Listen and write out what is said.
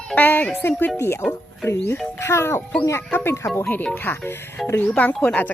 แป้งเส้นก๋วยเตี๋ยวหรือข้าว พวกเนี้ยก็เป็นคาร์โบไฮเดรตค่ะ หรือบางคนอาจจะ